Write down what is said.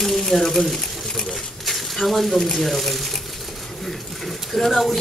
국민 여러분, 당원 동지 여러분, 그러나 우리